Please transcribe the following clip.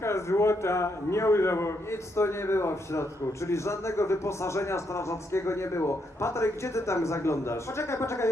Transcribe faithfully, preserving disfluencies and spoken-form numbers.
Złota nie udało. Nic to nie było w środku, czyli żadnego wyposażenia strażackiego nie było. Patryk, gdzie ty tam zaglądasz? Poczekaj, poczekaj.